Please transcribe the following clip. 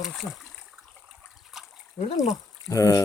Gördün mü? He.